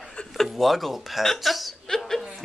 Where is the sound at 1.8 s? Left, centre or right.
Centre.